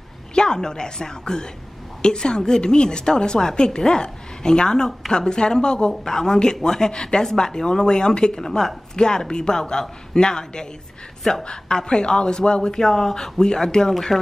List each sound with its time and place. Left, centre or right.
0.3 s a woman's voice: left
8.4 s speech: centre
8.9 s a woman's voice: left
12.7 s a woman's voice: centre